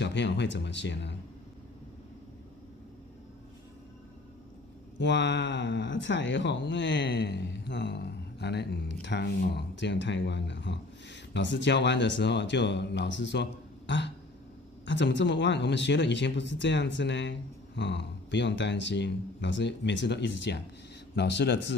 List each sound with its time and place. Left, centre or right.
0.0 s speech: left
4.9 s speech: left